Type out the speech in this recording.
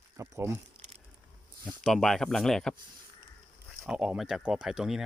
ครับผม ตอนบ่ายครับหลังแรกครับ เอาออกมาจากกอไผ่ตรงนี้นะ